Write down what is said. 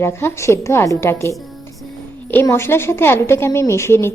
রাখা সেদ্ধ আলুটাকে। এই মশলার সাথে আলুটাকে আমি মিশিয়ে নিচ্ছি।